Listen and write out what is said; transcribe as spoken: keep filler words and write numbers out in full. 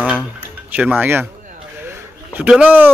Trên mái kìa. Chú Tuyến ơi.